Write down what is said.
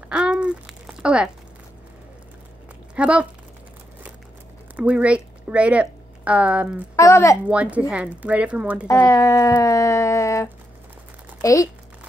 Okay. How about we rate it I love it. 1 to 10. Rate it from 1 to 10. 8.